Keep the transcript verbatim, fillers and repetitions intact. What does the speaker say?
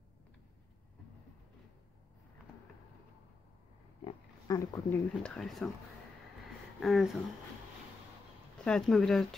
Ja, alle guten Dinge sind drei. So. Also, das war jetzt mal wieder.